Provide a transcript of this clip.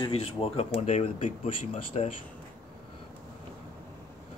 If you just woke up one day with a big bushy mustache.